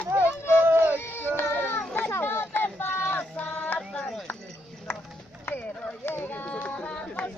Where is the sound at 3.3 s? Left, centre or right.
Centre.